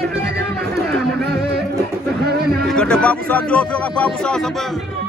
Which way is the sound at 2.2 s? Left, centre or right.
Right.